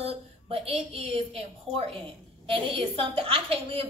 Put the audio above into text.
But it is important. And it is something I can't live.